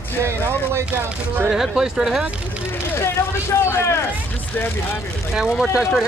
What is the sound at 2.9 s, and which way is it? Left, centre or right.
Speech, left.